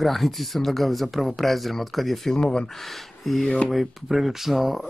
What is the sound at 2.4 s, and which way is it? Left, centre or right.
Speech, centre.